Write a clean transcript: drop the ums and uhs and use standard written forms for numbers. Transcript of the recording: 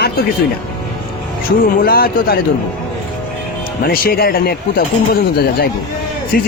আর তো কিছুই না, শুরু মোলা তো তারে ধরবো, মানে সে গাড়িটা নিয়ে কোথাও কোন পর্যন্ত যাইবো।